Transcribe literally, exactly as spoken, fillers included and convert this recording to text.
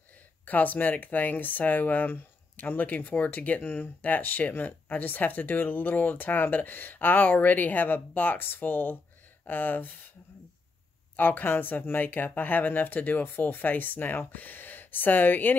cosmetic things. So um, I'm looking forward to getting that shipment. I just have to do it a little at a time, but I already have a box full of all kinds of makeup. I have enough to do a full face now. So anyway.